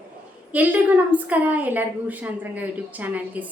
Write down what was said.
ಎಲ್ರಿಗೂ ನಮಸ್ಕಾರ. ಎಲ್ಲರಿಗೂ ಶಾಂತರಂಗ ಯೂಟ್ಯೂಬ್ ಚಾನಲ್ಗೆ.